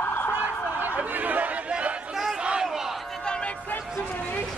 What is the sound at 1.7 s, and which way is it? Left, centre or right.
Chatter, right.